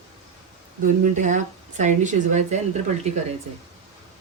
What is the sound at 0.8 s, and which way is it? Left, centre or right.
Speech, right.